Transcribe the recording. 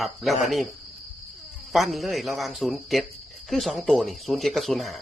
ครับ แล้ววันนี้ฟันเลยระหว่าง 07 คือสองตัวนี่ 07 กับ 05